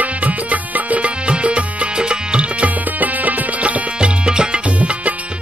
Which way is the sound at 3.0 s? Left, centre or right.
Right.